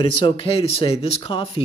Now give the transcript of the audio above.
But it's okay to say this coffee